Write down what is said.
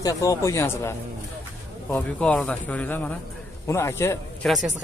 Qilib olib qo'ygansizlar. Xo'p, yuqorida ko'ringlar mana. Buni aka kraskasini.